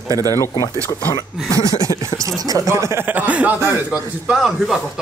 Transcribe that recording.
Perinteinen nukkumattiisku tuohon. Tää on täydellistä kohta. Siis pää on hyvä kohta.